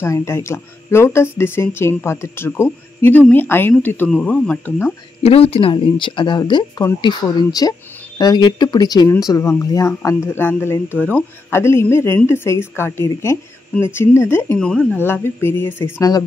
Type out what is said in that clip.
Joint ஆகிக்கலாம். Lotus design chain பார்த்துட்ருக்கோம். இதுவுமே 590 ரூபா மட்டும்தான். 24 இன்ச், அதாவது 24 இன்ச்சு, அதாவது 8 பிடி செயின்னு சொல்லுவாங்க இல்லையா, அந்த லென்த் வரும். அதுலேயுமே 2 சைஸ் காட்டியிருக்கேன். ஒன்று சின்னது, இன்னொன்று நல்லாவே பெரிய சைஸ், நல்லா.